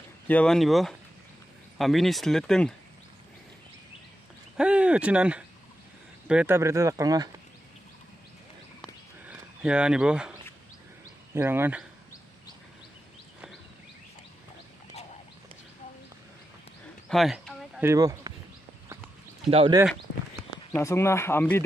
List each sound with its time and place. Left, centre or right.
0.3 s speech: centre
4.6 s speech: centre
9.2 s speech: centre
11.3 s speech: centre
17.1 s a sound: centre
17.8 s speech: centre
19.5 s speech: right
19.8 s a sound: centre
20.7 s speech: centre